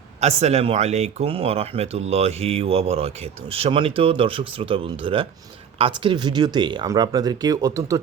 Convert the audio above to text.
আসসালামু আলাইকুম ওয়া রাহমাতুল্লাহি ওয়া বারাকাতুহু। সম্মানিত দর্শক শ্রোতা বন্ধুরা, আজকের ভিডিওতে আমরা আপনাদেরকে অত্যন্ত